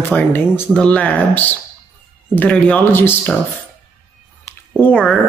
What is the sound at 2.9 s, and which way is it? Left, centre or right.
Speech, left.